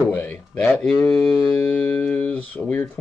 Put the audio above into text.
That is a weird